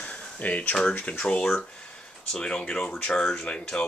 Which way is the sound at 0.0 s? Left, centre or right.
Left.